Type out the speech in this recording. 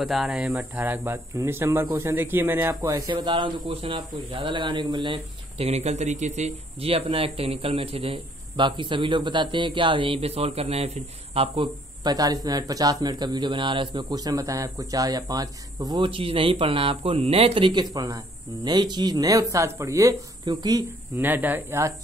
बता रहे हैं हम 18 के बाद 19 नंबर क्वेश्चन। देखिए मैंने आपको ऐसे बता रहा हूँ तो क्वेश्चन आपको ज़्यादा लगाने को मिल रहे हैं टेक्निकल तरीके से। जी अपना एक टेक्निकल मेथड है, बाकी सभी लोग बताते हैं कि आप यहीं पे सॉल्व करना है, फिर आपको 45 मिनट 50 मिनट का वीडियो बना रहा है, उसमें क्वेश्चन बताएं आपको 4 या 5, तो वो चीज़ नहीं पढ़ना है, आपको नए तरीके से पढ़ना है, नई चीज़ नए उत्साह से पढ़िए, क्योंकि नए।